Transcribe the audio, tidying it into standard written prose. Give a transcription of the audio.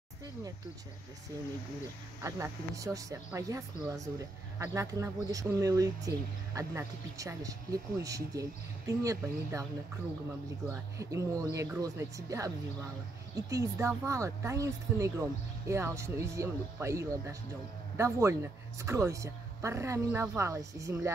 Последняя туча рассеянной бури, одна ты несешься по ясной лазури, одна ты наводишь унылую тень, одна ты печалишь ликующий день. Ты небо недавно кругом облегла, и молния грозно тебя обвивала, и ты издавала таинственный гром, и алчную землю поила дождем. Довольно, скройся, пора миновалась, земля.